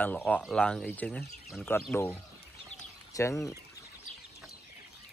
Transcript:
ល្អក់ឡើងអីចឹងមិនគាត់ដូរអញ្ចឹង។